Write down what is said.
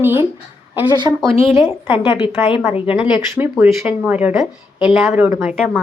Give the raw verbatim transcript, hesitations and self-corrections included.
ഒനിയിൽ അതിനുശേഷം ഒനിയിൽ തന്റെ അഭിപ്രായം പറയുകയാണ്, ലക്ഷ്മി പുരുഷന്മാരോട് എല്ലാവരോടുമായിട്ട്.